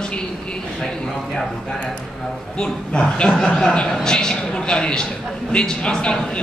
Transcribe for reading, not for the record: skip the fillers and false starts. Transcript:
Știi, Stai cu România, Bulgaria, nu la Bun, da. Ce și cu bulgarii ăștia? Deci asta.